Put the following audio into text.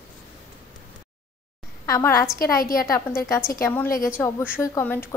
আমার আজকের আইডিয়াটা আপনাদের কাছে কেমন লেগেছে অবশ্যই কমেন্ট।